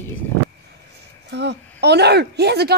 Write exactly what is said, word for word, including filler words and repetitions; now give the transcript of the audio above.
Oh, oh no! He has a gun!